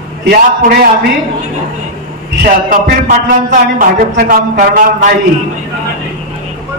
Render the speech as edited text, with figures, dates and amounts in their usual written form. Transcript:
यापुढे आम्ही कपिल पाटलांचं आणि भाजपचं काम करणार नाही.